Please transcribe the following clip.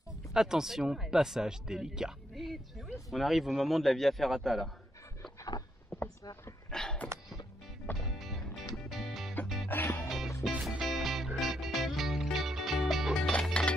Attention, passage délicat. On arrive au moment de la Via Ferrata là. C'est ça.